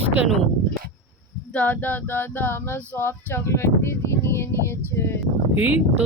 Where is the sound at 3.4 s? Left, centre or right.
Left.